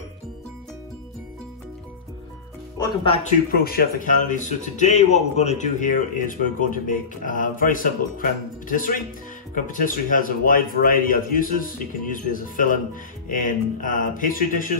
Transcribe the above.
Welcome back to ProChef Academy. So today what we're going to do here is we're going to make a very simple creme patisserie. Creme patisserie has a wide variety of uses. You can use it as a filling in pastry dishes.